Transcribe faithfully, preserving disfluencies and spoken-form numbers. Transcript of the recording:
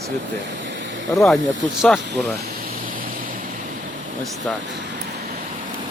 Цвіте. Рання тут сакура. Ось так.